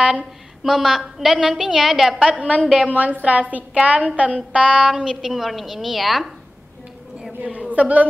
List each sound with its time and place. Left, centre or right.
0.1 s a woman's voice: centre
2.1 s a woman's voice: right
4.8 s a woman's voice: centre
7.4 s a woman's voice: right